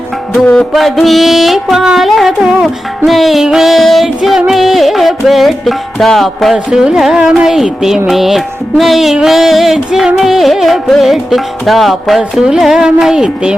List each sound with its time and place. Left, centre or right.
0.3 s music: centre
0.7 s music: centre
2.4 s music: centre
6.7 s music: centre